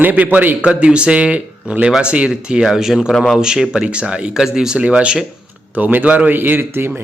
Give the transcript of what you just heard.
બંને પેપર એક જ દિવસે લેવાશે એ રીતથી આયોજન કરવામાં આવશે. પરીક્ષા એક જ દિવસે લેવાશે, તો ઉમેદવારોએ એ રીતે.